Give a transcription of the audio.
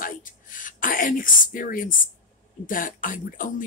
An experience that I would only